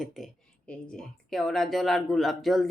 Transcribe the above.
খেতে। এই যে কেওড়া জল আর গোলাপ জল।